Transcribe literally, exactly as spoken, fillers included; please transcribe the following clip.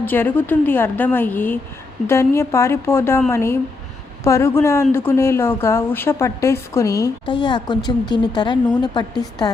జరుగుతుంది అర్థమయ్యి ధన్య పారిపోదామని పరుగున అందుకునేలోగా ఉష పట్టేసుకుని, అత్తయ్య, కొంచెం దీని తల నూనె పట్టిస్తారా?